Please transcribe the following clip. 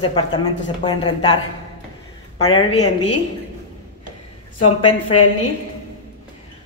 Departamentos se pueden rentar para Airbnb, son pet friendly.